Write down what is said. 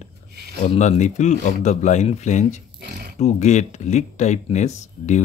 on the nipple of the blind flange to get leak tightness.